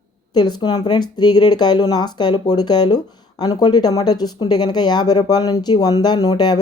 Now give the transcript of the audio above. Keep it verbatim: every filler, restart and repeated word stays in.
తెలుసుకున్నాం friends. Three grade కాయలు, నాసుకాయలు, పొడికాయలు, అన్క్వాలిటీ టమాటా చూసుకుంటే కనుక యాభై రూపాయల నుంచి వంద, నూట యాభై.